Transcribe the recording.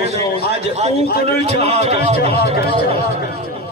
اڄ اوں کنوں ہی ٹھہا کے۔